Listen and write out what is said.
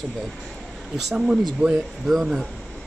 If someone is born.